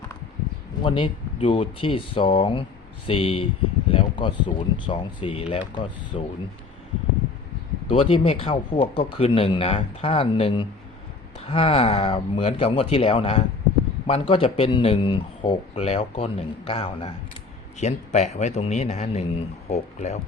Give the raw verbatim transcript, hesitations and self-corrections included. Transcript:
งวดนี้อยู่ที่สอง สี่แล้วก็ศูนย์ สอง สี่แล้วก็ศูนย์ ตัวที่ไม่เข้าพวกก็คือหนึ่งนะ ถ้าหนึ่ง ถ้าเหมือนกับงวดที่แล้วนะ มันก็จะเป็นหนึ่ง หกแล้วก็หนึ่ง เก้านะ เขียนแปะไว้ตรงนี้นะหนึ่ง หกแล้ว